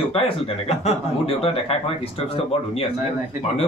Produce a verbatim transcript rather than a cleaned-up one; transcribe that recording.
দেউতাই আছিল তেনেকে। মোৰ দেউতা দেখাই শুনাই হৃষ্টপুষ্ট বৰ ধুনীয়া আছিলে। মানুহে।